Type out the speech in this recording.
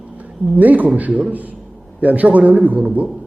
Neyi konuşuyoruz? Yani çok önemli bir konu bu.